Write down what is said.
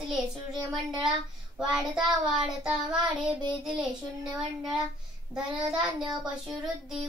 सूर्यमंडळा, वाढता वाढता वाढे भेदले शून्यमंडळा, धनधान्य पशुवृद्धी.